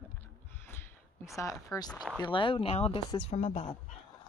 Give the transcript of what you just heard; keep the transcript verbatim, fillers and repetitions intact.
We saw it first below, now this is from above.